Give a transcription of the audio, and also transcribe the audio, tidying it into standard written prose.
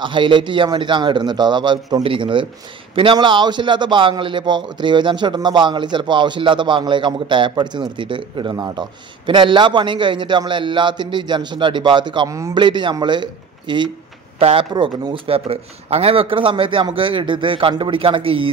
Highlight ചെയ്യാൻ വേണ്ടിയിട്ടാണ് അങ്ങനെ ഇടുന്നത് കേട്ടോ. അതാണ് ഇട്ടുകൊണ്ടിരിക്കുന്നത്. പിന്നെ നമ്മൾ ആവശ്യമില്ലാത്ത ഭാഗങ്ങളിൽ ഇപ്പോൾ three way junction ഇടുന്ന ഭാഗങ്ങളിൽ ചിലപ്പോൾ ആവശ്യമില്ലാത്ത ഭാഗങ്ങളേക്ക് നമുക്ക് ടാപ്പ് അടിച്ച് നിർത്തിയിട്ട് ഇടണം കേട്ടോ. പിന്നെ എല്ലാ പണിയും കഴിഞ്ഞിട്ട് നമ്മൾ എല്ലാത്തിന്റെയും ജംഗ്ഷന്റെ അടിഭാഗത്ത് കംപ്ലീറ്റ് നമ്മൾ ഈ പേപ്പർ വെക്കും, ന്യൂസ് പേപ്പർ. അങ്ങനെ വെക്കുന്ന സമയത്ത് നമുക്ക് ഇത് കണ്ടുപിടിക്കാനൊക്കെ.